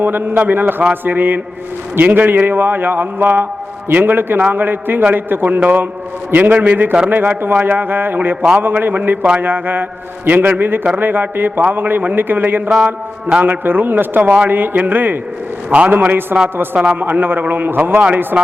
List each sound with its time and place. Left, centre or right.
0.0 s a man's voice: right